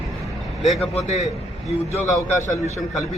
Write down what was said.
లేకపోతే ఈ ఉద్యోగ అవకాశాల విషయం.